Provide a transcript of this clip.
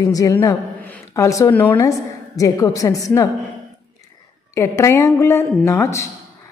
Nerve, also known as Jacobson's nerve. A triangular notch.